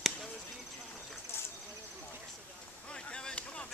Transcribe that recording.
That was me trying to get out of the way of the ball so that I could. Come on, Kevin. Come on.